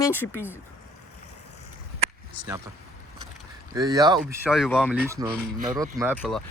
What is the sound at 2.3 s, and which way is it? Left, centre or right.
Speech, centre.